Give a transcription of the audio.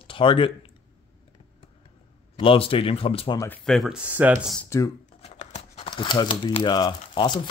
Target. Love Stadium Club. It's one of my favorite sets because of the awesome.